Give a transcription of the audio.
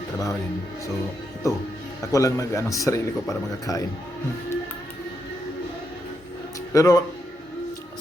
Trabaho din. So, ito. Ako lang nag-ano sa sarili ko para makakain. Pero,